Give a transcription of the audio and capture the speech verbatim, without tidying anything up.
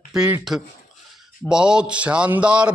पीठ बहुत शानदार।